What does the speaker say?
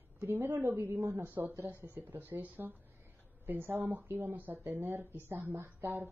Primero lo vivimos nosotras ese proceso, pensábamos que íbamos a tener quizás más cargos.